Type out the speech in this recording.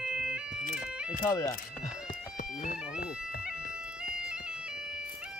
کابرا.